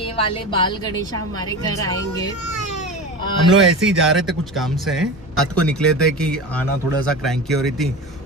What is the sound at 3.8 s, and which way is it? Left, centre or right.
Speech, centre.